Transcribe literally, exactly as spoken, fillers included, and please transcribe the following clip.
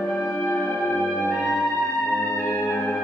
(no speech)